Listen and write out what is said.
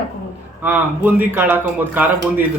ಹಾಂ, ಬೂಂದಿ ಕಾಳು ಹಾಕೊಬೋದು, ಖಾರ ಬೂಂದಿ ಇದ್ರೆ.